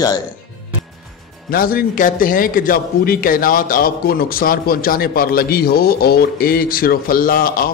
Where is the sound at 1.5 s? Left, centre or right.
Left.